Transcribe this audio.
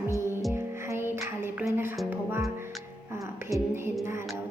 มีให้ทาเล็บด้วยนะคะ เพราะว่า paint เฮนน่าแล้ว